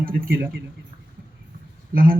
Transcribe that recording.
आमंत्रित केलं. लहान.